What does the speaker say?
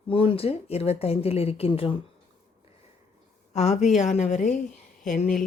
3:25 இருக்கின்றோம். ஆவியானவரே என்னில்.